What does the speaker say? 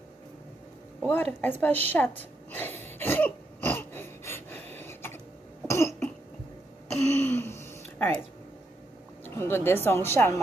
What? I spell shat. Alright. So this song, Shall.